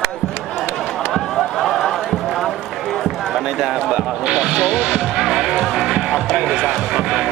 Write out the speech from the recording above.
បានន័យថាបើឲ្យគាត់ចូលអត់ត្រូវដោយសារគាត់ចូល។